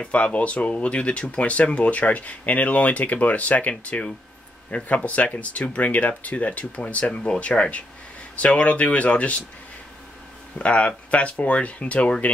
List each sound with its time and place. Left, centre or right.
0.0 s speech: left
10.6 s speech: left